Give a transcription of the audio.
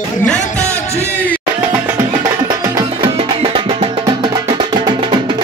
Netaji.